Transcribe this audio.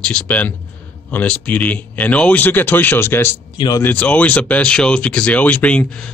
To spend on this beauty. And always look at toy shows, guys. You know, it's always the best shows because they always bring